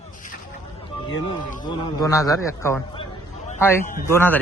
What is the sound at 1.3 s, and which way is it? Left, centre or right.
A man's voice, centre.